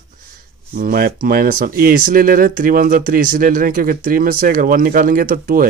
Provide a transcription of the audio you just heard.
Minus 1। ये इसलिए ले रहे हैं 3 1 3 इसलिए ले रहे हैं क्योंकि 3 में से अगर 1 निकालेंगे तो 2 है।